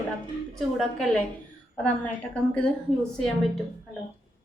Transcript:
ചൂടൊക്കെ അല്ലേ, അപ്പോൾ നന്നായിട്ടൊക്കെ നമുക്കിത് യൂസ് ചെയ്യാൻ പറ്റും. കണ്ടോ.